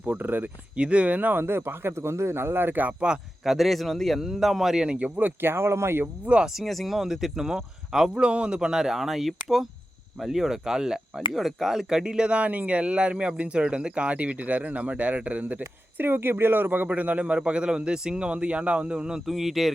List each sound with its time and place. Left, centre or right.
0.0 s speech: right
0.8 s speech: right
1.4 s speech: right
3.4 s a man's voice: centre; by 5.3 s right
5.4 s speech: right
6.4 s speech: centre; by 15.6 s right
16.0 s speech: right; by 19.2 s centre
19.2 s a man's voice: centre